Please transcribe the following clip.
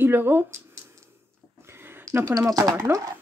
Y luego nos ponemos a probarlo.